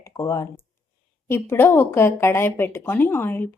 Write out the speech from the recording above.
పెట్టుకోవాలి. ఇప్పుడు ఒక కడాయి పెట్టుకొని ఆయిల్.